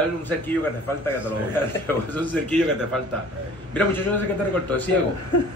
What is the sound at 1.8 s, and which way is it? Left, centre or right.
Speech, centre.